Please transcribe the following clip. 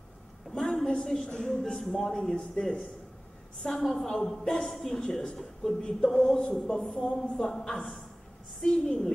My message to you this morning is this. Some of our best teachers could be those who perform for us, seemingly.